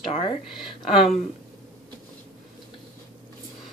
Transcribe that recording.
Star.